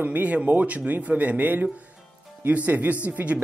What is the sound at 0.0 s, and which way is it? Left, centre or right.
Speech, right.